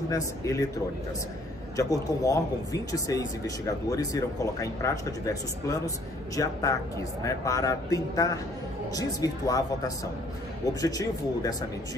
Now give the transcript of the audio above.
Urnas eletrônicas. De acordo com o órgão, 26 investigadores irão colocar em prática diversos planos de ataques, né, para tentar desvirtuar a votação. O objetivo dessa medida